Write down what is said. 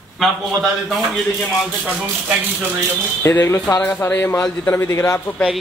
मैं आपको बता देता हूँ। ये देखिए माल से कार्टून पैकिंग चल रही है अपनी। ये देख लो सारा का सारा ये माल जितना भी दिख रहा है आपको पैकिंग।